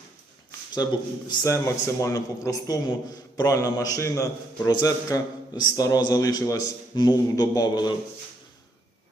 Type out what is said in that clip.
Все максимально по-простому. Пральна машина, розетка стара залишилась, нову додали.